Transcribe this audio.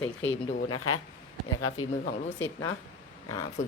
ใส่ครีมดูนะคะนี่นะคะฝีมือของลูกศิษย์เนาะ ฝึก